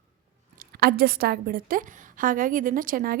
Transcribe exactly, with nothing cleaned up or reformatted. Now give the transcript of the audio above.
Adjust ಆಗಿಬಿಡುತ್ತೆ. ಹಾಗಾಗಿ ಇದನ್ನು ಚೆನ್ನಾಗಿ.